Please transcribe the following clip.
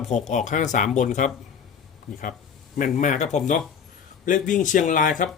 6 ออก 53 บนครับ นี่ครับแม่นมากครับผมเนาะ เลขวิ่งเชียงรายครับ